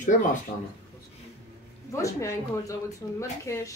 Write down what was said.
Ճիշտ եմ հասկանում։ Ոչ միայն գործողություն, մտքեր,